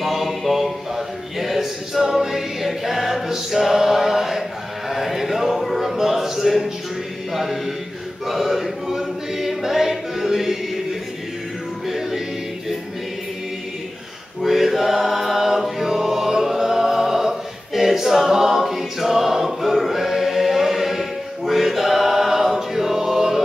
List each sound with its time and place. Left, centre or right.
0.0 s a sound: centre
0.4 s a capella: centre
3.3 s a sound: centre
5.6 s music: centre
5.9 s speech: centre
8.3 s choir: centre
14.4 s choir: centre